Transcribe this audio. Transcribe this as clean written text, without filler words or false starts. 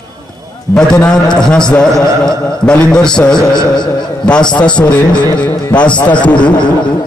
Baidyanath Hansda, Balinder sir, Basta Soren, Basta Tudu.